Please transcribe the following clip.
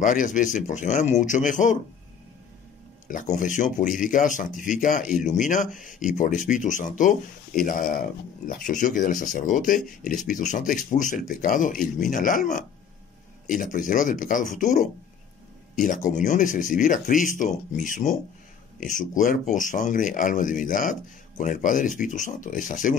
Varias veces por semana, mucho mejor. La confesión purifica, santifica, ilumina, y por el Espíritu Santo, y la absolución que da el sacerdote, el Espíritu Santo expulsa el pecado, ilumina el alma y la preserva del pecado futuro. Y la comunión es recibir a Cristo mismo en su cuerpo, sangre, alma y divinidad, con el Padre y el Espíritu Santo. Es hacer un